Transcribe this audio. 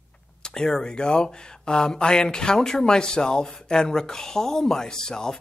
Here we go. I encounter myself and recall myself.